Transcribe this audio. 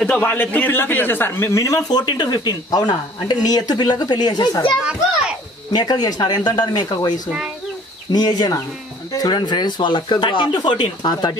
వాళ్ళ ఎత్తు పిల్లకి చేసేస్తారు minimum 14 to 15. అవునా? అంటే నీ ఎత్తు పిల్లకు పెళ్లి చేసేస్తారు. మీ అక్కకు చేసినారు. ఎంత ఉంటుంది మీ అక్కకు వయసు? నీ ఏజేనా? చూడండి ఫ్రెండ్స్, వాళ్ళ అక్క 13 to 14.